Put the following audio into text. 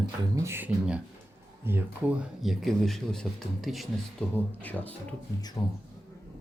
Приміщення, яке лишилося автентичне з того часу. Тут нічого.